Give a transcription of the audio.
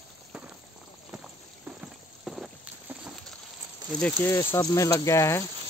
ये देखिए सब में लग गया है।